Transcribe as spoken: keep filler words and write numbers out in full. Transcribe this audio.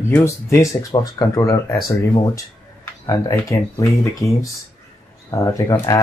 Use this Xbox controller as a remote and I can play the games. Uh, click on add.